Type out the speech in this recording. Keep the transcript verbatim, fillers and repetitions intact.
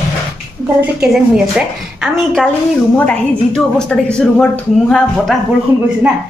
ইফালে যে কেজেং হৈ আছে। আমি কালি ৰুমত আহি যিটো অৱস্থা দেখিছোঁ, ৰুমৰ ধুমুহা বতাহ বৰষুণ গৈছে না।